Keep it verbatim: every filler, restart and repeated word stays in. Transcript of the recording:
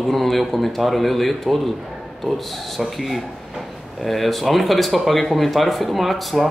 O Bruno leu o comentário, eu leio, leio todo, todos. Só que é, a única vez que eu apaguei comentário foi do Max lá.